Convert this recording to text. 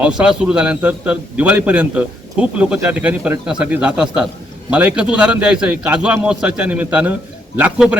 पावसाळा सुरू झाल्यानंतर तर दिवाळीपर्यंत खूप लोक त्या ठिकाणी पर्यटनासाठी जात असतात. मला एकच उदाहरण द्यायचं आहे, काजवा महोत्सवाच्या निमित्तानं लाखो.